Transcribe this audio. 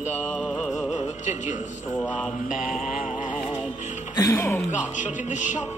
Love to just one man. Oh, God, shutting the shop.